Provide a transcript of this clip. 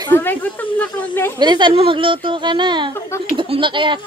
Mami, gutom na kami. Bilisan mo, magluto ka na. Gutom na kaya.